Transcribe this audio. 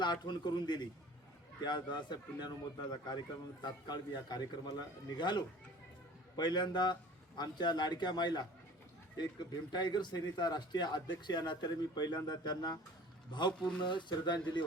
आठवण करून दिली. त्या दादासाहेब पुण्यानुमोदनाचा कार्यक्रम तात्काळ मी या कार्यक्रमाला निघालो. पहिल्यांदा आमच्या लाडक्या माईला एक भीमटायगर सेनेचा राष्ट्रीय अध्यक्ष या नात्याने मी पहिल्यांदा त्यांना भावपूर्ण श्रद्धांजली.